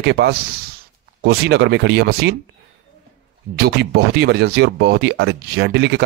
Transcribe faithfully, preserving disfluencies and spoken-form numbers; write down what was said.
के पास कुशीनगर में खड़ी है मशीन, जो कि बहुत ही इमरजेंसी और बहुत ही अर्जेंटली के।